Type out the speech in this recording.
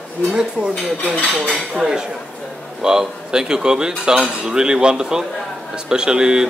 We met for going for in Croatia. Wow, thank you, Kobi. Sounds really wonderful, especially